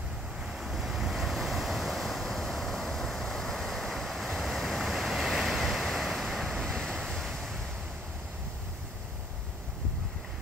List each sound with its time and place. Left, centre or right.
0.5 s waves: centre